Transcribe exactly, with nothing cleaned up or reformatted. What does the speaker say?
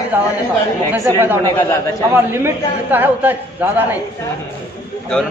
ज़्यादा लेता, मौके से फायदा होने का ज़्यादा। हमारा लिमिट जितना है उतना, ज़्यादा नहीं।